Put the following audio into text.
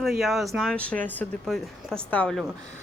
Я знаю, що я сюди поставлю.